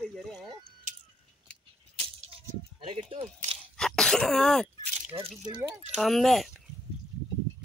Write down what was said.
अरे किट्टू। हाँ। घर सूख गई है। हमें।